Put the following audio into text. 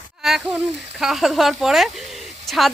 এখন খাওয়া দাওয়ার পরে ছাদ।